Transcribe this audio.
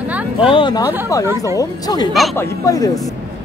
ナンパ 여기서 엄청 ナンパいっぱいです。